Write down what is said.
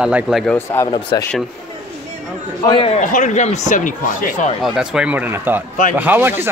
I like Legos. I have an obsession. Oh, yeah. 100 grams is 70 块. Sorry. Oh, that's way more than I thought. Fine. But how much is